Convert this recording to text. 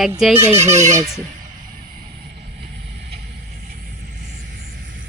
এক জায়গায় হয়ে গেছে।